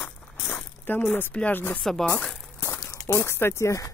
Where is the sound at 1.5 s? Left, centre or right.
Left.